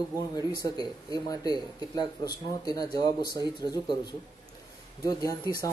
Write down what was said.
ગુણ મેળવી શકે એ માટે કેટલાક પ્રશ્નો તેના જવાબો સહિત રજૂ કરું છું. જો ધ્યાનથી.